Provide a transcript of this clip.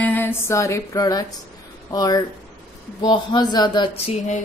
हैं सारे प्रोडक्ट्स और बहुत ज्यादा अच्छी है।